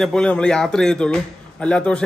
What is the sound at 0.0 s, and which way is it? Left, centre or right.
A man's voice, centre.